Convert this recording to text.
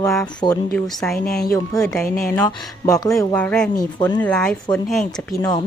ว่าฝนอยู่ไสแน่ อยู่อำเภอใดแน่เนาะ บอกเลยว่าแลงนี้ฝนหลายฝนแฮงจ้ะพี่น้อง